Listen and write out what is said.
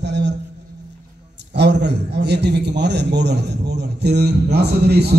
தலைவர் அவர்கள் ஏற்றி வைக்குமாறு அன்போடு அழைக்கிறோம். திரு ராசதுரை.